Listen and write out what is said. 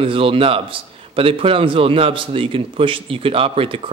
These little nubs, but they put on these little nubs so that you could operate the